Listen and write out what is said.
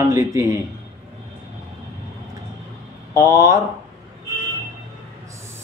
लेते हैं। और।